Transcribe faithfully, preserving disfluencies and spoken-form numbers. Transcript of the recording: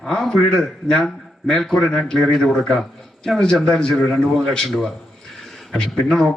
ആ വീട് ഞാൻ മേൽക്കൂര ഞാൻ ക്ലിയർ ചെയ്ത് കൊടുക്കാം. ഞാൻ വിചാരിച്ചു എന്തായാലും ശരി, രണ്ട് മൂന്ന് ലക്ഷം രൂപ. പക്ഷെ പിന്നെ നോക്കി.